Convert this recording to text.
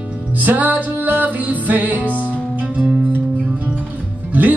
Such a lovely face.